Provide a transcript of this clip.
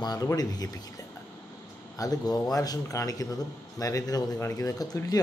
മറുപടി BJPക്കില്ല. അത് ഗോപാലകൃഷ്ണൻ കാണിക്കുന്നതും നരേന്ദ്രമോദി കാണിക്കുന്നതൊക്കെ തുല്യമാണ്.